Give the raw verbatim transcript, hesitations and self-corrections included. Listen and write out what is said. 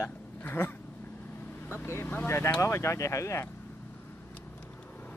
Bóp kỹ em bóp. Giờ đang bóp rồi cho chạy thử nè.